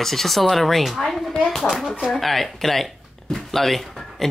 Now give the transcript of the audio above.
It's just a lot of rain. Hide in the bathtub, Hunter. All right, good night. Love you.